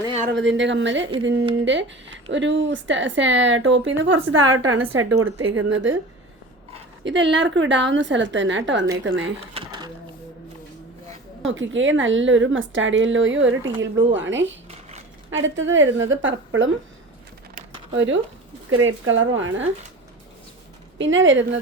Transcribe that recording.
60-ന്റെ കമ്മൽ. ഇതിന്റെ ഒരു ടോപ്പിൽ നിന്ന് കുറച്ച് താഴോട്ടാണ് സ്റ്റഡ് കൊടുത്തേക്കുന്നത്. ഇതെല്ലാവർക്കും ഇടാവുന്ന സ്ഥലത്ത് തന്നെ കേട്ടോ വന്നേക്കുന്നേ. നോക്കിക്കേ, നല്ലൊരു മസ്റ്റാർഡ് യെല്ലോയും ഒരു ടീൽ ബ്ലൂ ആണേ. അടുത്തത് വരുന്നത് പർപ്പിളും ഒരു ഗ്രേപ്പ് കളറുമാണ്. പിന്നെ വരുന്നത്.